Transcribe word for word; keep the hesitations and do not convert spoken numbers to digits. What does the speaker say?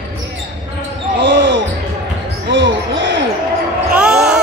Oh, oh, oh.